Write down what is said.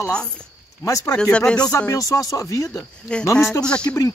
Lá. Mas para quê? Para Deus abençoar a sua vida. Nós não estamos aqui brincando.